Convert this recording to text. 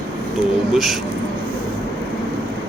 Довбиш.